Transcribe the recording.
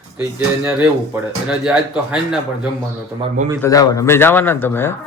તો એ કે ત્યાં રહેવું પડે. અને હજી આજ તો હાંજના પણ જમવાનું, તો મારી મમ્મી તો જવાના, મેં જવાના ને તમે?